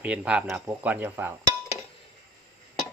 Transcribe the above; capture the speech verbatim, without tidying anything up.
เห็นภาพหน้าปกก่อนอย่าฟ้าว